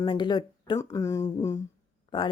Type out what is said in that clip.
ഒട്ടും.